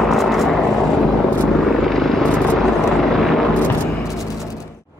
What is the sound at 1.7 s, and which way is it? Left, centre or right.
Helicopter, centre.